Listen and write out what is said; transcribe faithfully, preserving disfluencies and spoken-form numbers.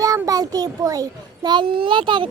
അമ്പലത്തിൽ പോയി, നല്ല.